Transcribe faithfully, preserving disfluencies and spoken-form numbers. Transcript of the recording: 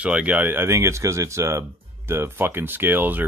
So I got it. I think it's 'cause it's, uh, the fucking scales are.